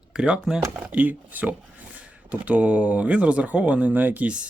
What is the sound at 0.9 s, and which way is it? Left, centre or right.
Speech, right.